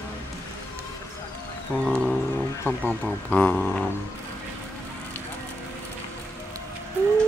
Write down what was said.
Pam, pam, pam, pam, pam.